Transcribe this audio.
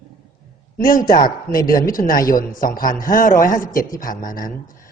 เนื่องจากในเดือนมิถุนายน 2557 ที่ผ่านมานั้น